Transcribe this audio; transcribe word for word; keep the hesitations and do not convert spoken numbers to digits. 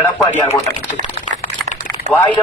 எடப்பாடியார் போட்ட பிச்சை. வாயில.